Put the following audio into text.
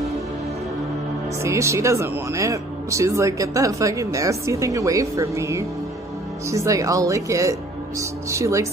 See, she doesn't want it. She's like, get that fucking nasty thing away from me. She's like, I'll lick it. She licks.